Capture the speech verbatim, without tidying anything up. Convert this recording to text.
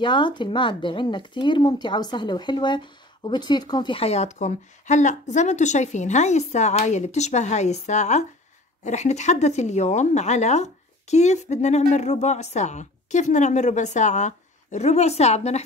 المادة عندنا كتير ممتعة وسهلة وحلوة وبتفيدكم في حياتكم. هلأ زي ما أنتم شايفين هاي الساعة يلي بتشبه هاي الساعة، رح نتحدث اليوم على كيف بدنا نعمل ربع ساعة. كيف بدنا نعمل ربع ساعة؟ الربع ساعة بدنا.